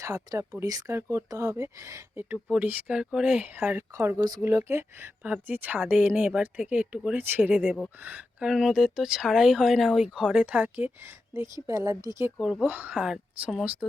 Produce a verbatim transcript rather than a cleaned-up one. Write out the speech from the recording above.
ছাদটা পরিষ্কার করতে হবে, একটু পরিষ্কার করে আর খরগোশগুলোকে ভাবছি ছাদে এনে এবার থেকে একটু করে ছেড়ে দেব, কারণ ওদের তো ছাড়াই হয় না, ওই ঘরে থাকে। দেখি বেলার দিকে করব। আর সমস্ত।